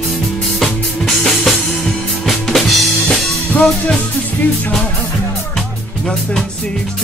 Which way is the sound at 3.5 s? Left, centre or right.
Centre.